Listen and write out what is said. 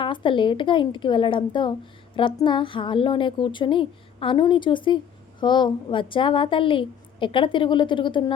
కాస్త లేటుగా ఇంటికి వెళ్ళడంతో రత్న హాల్లోనే కూర్చుని అనుని చూసి, హో వచ్చావా తల్లి, ఎక్కడ తిరుగులు తిరుగుతున్నావు?